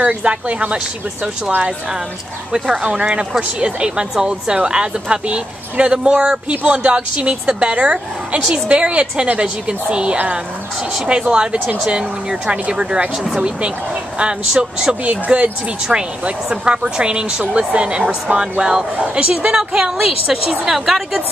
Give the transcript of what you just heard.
Exactly how much she was socialized with her owner, and of course she is 8 months old, so as a puppy, you know, the more people and dogs she meets, the better. And she's very attentive, as you can see. She pays a lot of attention when you're trying to give her direction, so we think she'll be good to be trained. Like some proper training, she'll listen and respond well. And she's been okay on leash, so she's, you know, got a good